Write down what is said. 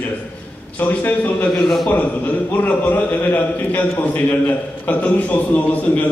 Çalıştayın sonunda bir rapor hazırladık. Bu raporu evvela bütün kent konseylerine katılmış olsun olmasın.